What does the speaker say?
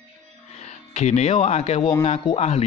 Geneo akeh wong ngaku ahli.